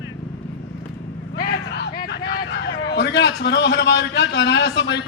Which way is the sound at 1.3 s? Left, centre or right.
Left.